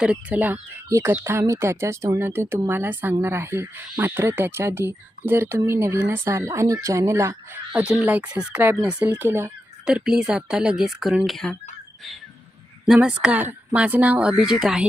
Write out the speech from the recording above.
तर चला, ही कथा मी त्याच्याच तोंडातून तुम्हाला सांगणार आहे. मात्र त्याच्या आधी जर तुम्ही नवीन असाल आणि चॅनलला अजून लाईक, सबस्क्राईब नसेल केलं तर प्लीज आता लगेच करून घ्या. नमस्कार, माझं नाव अभिजित आहे.